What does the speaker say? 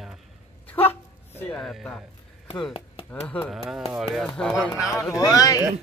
Wah, si eta. Ah, lihat pawang naon, woi.